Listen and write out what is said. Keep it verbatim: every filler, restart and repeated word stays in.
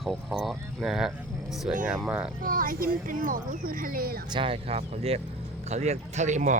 เขาค้อนะฮะ สวยงามมาก พ่อไอ้ที่มันเป็นหมอกก็คือทะเลเหรอ ใช่ครับเขาเรียกเขาเรียกทะเลหมอก